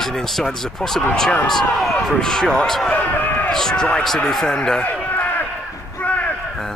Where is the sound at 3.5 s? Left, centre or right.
Centre.